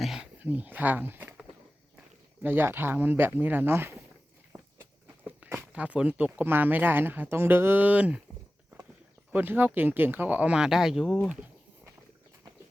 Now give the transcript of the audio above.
นี่ทาง ระยะทางมันแบบนี้แหละเนาะ ถ้าฝนตกก็มาไม่ได้นะคะ ต้องเดิน คนที่เขาเก่งๆเขาก็เอามาได้อยู่